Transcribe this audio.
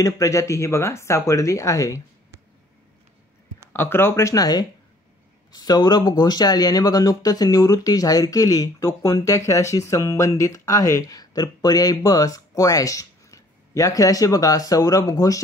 प्रजाती ही बघा सापडली आहे. 11वा प्रश्न आहे, सौरभ घोषाल याने बघा नुकतंच निवृत्ती जाहीर केली, तो कोणत्या खेळाशी संबंधित आहे? तर पर्याय ब स्क्वॅश या खेळाशी बघा सौरभ घोषाल.